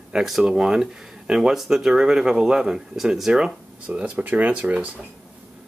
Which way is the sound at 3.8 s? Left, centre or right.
Right.